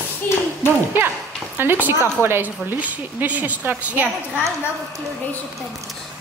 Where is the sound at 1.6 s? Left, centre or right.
Right.